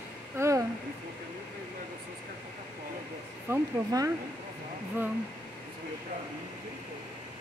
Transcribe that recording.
Ah. Ele falou que é mil vezes mais gostoso que a Coca-Cola. Vamos provar? Vamos. Pra mim,